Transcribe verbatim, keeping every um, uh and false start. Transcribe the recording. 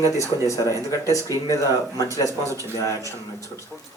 తీసుకొని చేశారా? ఎందుకంటే స్క్రీన్ మీద మంచి రెస్పాన్స్ వచ్చింది ఆ యాక్షన్ ఎపిసోడ్స్.